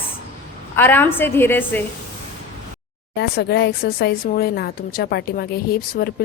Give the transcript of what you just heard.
आराम से, धीरे से. या सगळ्या एक्सरसाइजमुळे ना तुमच्या पाठीमागे हिप्सवर.